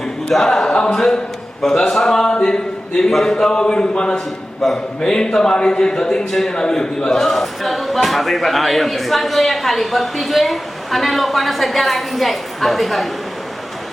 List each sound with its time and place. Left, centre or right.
0.3 s music: centre
0.8 s speech: centre
1.6 s a sound: centre
3.1 s speech: centre
4.6 s speech: centre